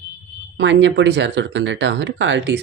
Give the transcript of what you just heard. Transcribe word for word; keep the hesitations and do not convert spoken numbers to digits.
മഞ്ഞൾപ്പൊടി ചേർത്ത് കൊടുക്കുന്നുണ്ട് കേട്ടോ, ഒരു കാൽ ടീസ്പൂൺ.